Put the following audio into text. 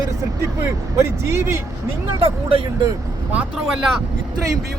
ഒരു സൃഷ്ടിപ്പ്, ഒരു ജീവി നിങ്ങളുടെ കൂടെയുണ്ട്. മാത്രമല്ല, ഇത്രയും.